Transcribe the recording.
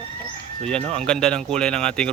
So yan oh, ang ganda ng kulay ng ating